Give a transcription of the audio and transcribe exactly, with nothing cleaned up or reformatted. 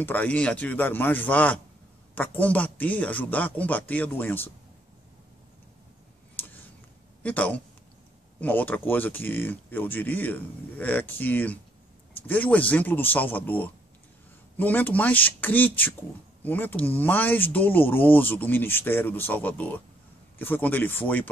Para ir em atividade, mas vá para combater, ajudar a combater a doença. Então, uma outra coisa que eu diria é que veja o exemplo do Salvador. No momento mais crítico, no momento mais doloroso do ministério do Salvador, que foi quando ele foi.